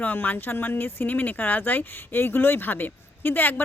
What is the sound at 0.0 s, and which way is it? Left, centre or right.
Speech, left.